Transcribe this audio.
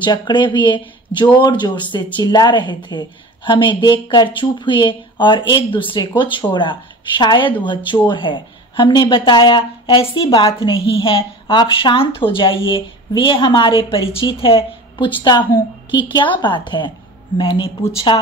जकड़े हुए जोर जोर से चिल्ला रहे थे। हमें देखकर चुप हुए और एक दूसरे को छोड़ा, शायद वह चोर है। हमने बताया, ऐसी बात नहीं है, आप शांत हो जाइए, वे हमारे परिचित है। पूछता हूँ कि क्या बात है। मैंने पूछा।